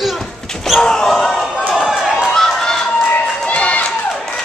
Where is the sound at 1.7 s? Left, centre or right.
Centre.